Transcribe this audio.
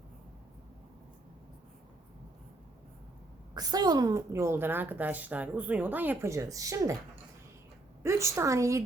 Kısa yoldan arkadaşlar, uzun yoldan yapacağız. Şimdi 3 tane 7.